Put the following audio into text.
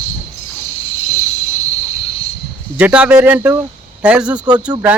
Zeta variant, tyres చూసుకోవచ్చు. Brand.